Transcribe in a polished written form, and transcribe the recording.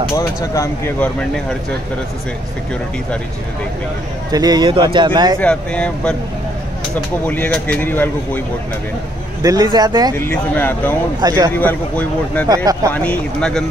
बहुत अच्छा काम किया गवर्नमेंट ने, हर तरह से सिक्योरिटी सारी चीज़ें देख रही है। चलिए ये तो अच्छा है। मैं दिल्ली से आते हैं, पर सबको बोलिएगा केजरीवाल को कोई वोट ना दे। दिल्ली से आते हैं? दिल्ली से मैं आता हूँ। अच्छा। केजरीवाल को कोई वोट ना दे, पानी इतना गंदा।